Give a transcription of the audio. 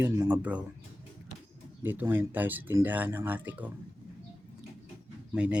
Yun mga bro, dito ngayon tayo sa tindahan ng ate ko. May